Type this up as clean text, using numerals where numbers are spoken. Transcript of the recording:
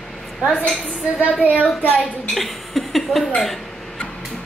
Dan zitten ze dat de hele tijd te doen.